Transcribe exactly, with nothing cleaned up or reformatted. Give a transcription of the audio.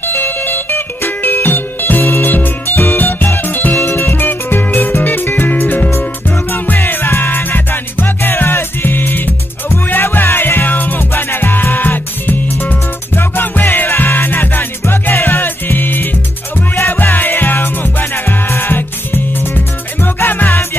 Tokomweba Nathan Bokerosi, obuya bwaye omungwana gaki. Tokomweba Nathan Bokerosi, obuya bwaye omungwana gaki. Emukamambia.